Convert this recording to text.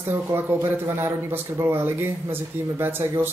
Kola Kooperativa Národní basketbalové ligy mezi týmy BC Geos.